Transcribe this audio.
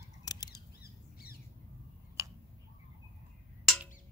(no speech)